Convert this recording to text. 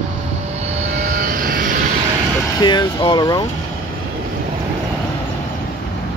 The canes all around.